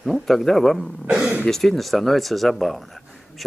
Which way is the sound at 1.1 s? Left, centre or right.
Centre.